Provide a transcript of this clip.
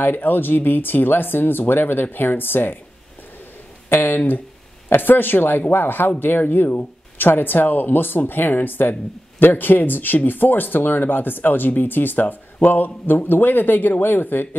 LGBT lessons, whatever their parents say. And at first you're like, wow, how dare you try to tell Muslim parents that their kids should be forced to learn about this LGBT stuff. Well, the way that they get away with it